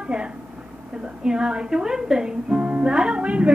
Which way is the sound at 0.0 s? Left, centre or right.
Right.